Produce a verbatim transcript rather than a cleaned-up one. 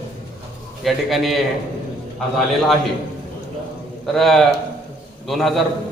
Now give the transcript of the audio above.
या ठिकाणी आज आलेला आहे. तर दोन हजार.